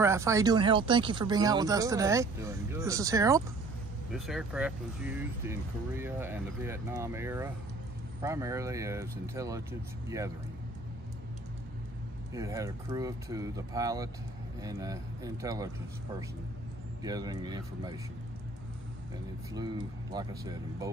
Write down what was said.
How you doing, Harold? Thank you for being out with us today. Doing good. This is Harold. This aircraft was used in Korea and the Vietnam era, primarily as intelligence gathering. It had a crew of two, the pilot and an intelligence person gathering the information. And it flew, like I said, in both.